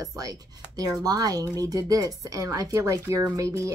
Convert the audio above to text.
Like, they're lying, they did this. And I feel like you're maybe